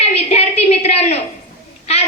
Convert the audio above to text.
विद्यार्थी मित्रांनो, आज.